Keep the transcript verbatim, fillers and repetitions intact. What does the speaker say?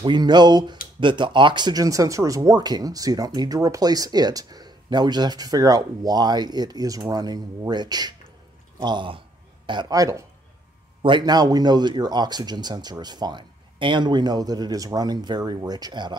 We know that the oxygen sensor is working, so you don't need to replace it. Now we just have to figure out why it is running rich uh, at idle. Right now we know that your oxygen sensor is fine, and we know that it is running very rich at